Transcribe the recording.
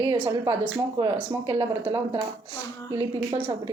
ಸ್ವಲ್ಪ ಅದು smoke smoke ಎಲ್ಲ ಬರುತ್ತಲ್ಲ, ಒಂಥರ ಇಲ್ಲಿ ಪಿಂಪಲ್ಸ್ ಆಗ್ಬಿಟ್ಟಿದೆ.